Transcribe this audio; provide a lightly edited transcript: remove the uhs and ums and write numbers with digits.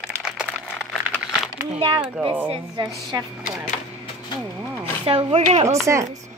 Now this is the Chef Club. Oh, wow. So we're gonna open this.